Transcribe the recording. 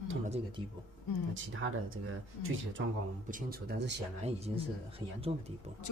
痛到这个地步。那其他的这个具体的状况我们不清楚，但是显然已经是很严重的地步。